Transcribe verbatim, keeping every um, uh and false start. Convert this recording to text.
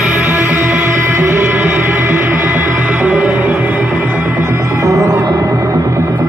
(no speech)